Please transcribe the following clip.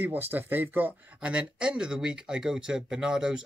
See what stuff they've got. And then end of the week, I go to Barnardo's.